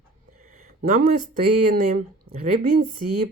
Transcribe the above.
Намистини, гребінці.